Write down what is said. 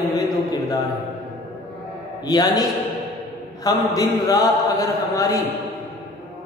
हुए दो किरदार हैं। यानी हम दिन रात अगर हमारी।